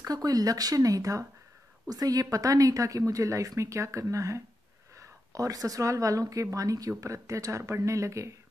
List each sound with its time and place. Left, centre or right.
0.0 s a woman's voice: right